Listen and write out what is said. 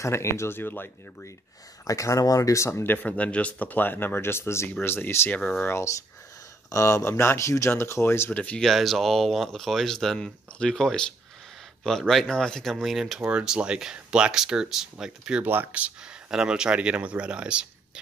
Kind of angels you would like me to breed. I kind of want to do something different than just the platinum or just the zebras that you see everywhere else. I'm not huge on the kois, but if you guys all want the kois, then I'll do kois. But right now I think I'm leaning towards like black skirts, like the pure blacks, and I'm going to try to get them with red eyes.